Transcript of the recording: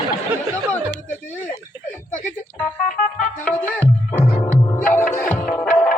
என்னம்மா நடந்தது தங்கச்சி? யாரது? யாரது?